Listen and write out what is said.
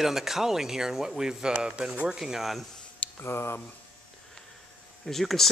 On the cowling here and what we've been working on. As you can see,